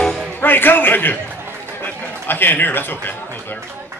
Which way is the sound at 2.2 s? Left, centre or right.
Left.